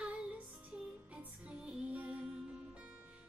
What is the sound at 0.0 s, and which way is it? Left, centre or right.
Music, centre.